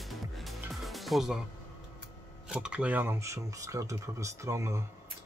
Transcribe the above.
Poza odklejaną się z każdej prawie strony.